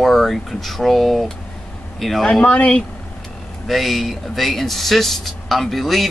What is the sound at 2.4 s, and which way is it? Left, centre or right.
Speech, left.